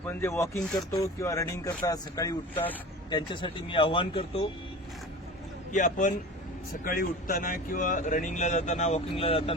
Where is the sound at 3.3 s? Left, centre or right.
Left.